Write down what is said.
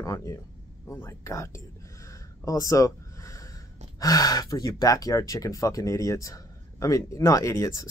On you. Oh my god, dude. Also, for you backyard chicken fucking idiots. I mean, not idiots.